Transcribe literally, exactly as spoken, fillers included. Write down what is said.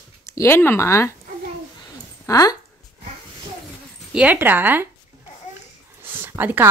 ఏం మామా? ఏట్రా అది?